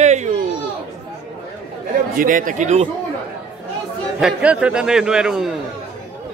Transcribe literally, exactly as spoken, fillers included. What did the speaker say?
Direto aqui do Recanto Sertanejo número um.